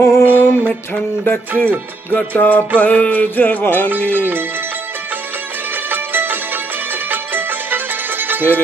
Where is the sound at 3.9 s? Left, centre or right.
Right.